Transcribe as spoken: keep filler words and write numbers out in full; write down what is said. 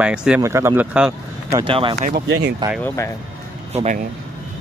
Bạn xem mình có động lực hơn. Rồi cho bạn thấy vóc dáng hiện tại của bạn của bạn.